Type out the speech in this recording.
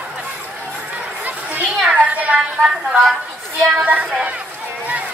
次に上がってまいりますのは土屋の山車です。